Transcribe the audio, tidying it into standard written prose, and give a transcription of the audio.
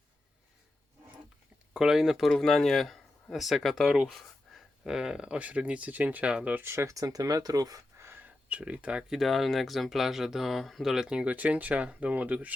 Kolejne porównanie sekatorów o średnicy cięcia do 3 cm, czyli tak, idealne egzemplarze do letniego cięcia, do młodych.